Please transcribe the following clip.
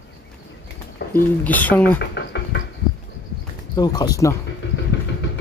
Gisrangna. Oh, ka·sina.